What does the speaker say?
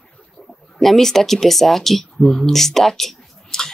Na mi sitaki pesa yake. Sitaki.